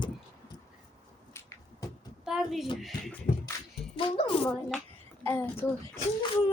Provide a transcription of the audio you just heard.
Ben biliyorum. Buldun mu oyunu? Evet. O. Şimdi bunu.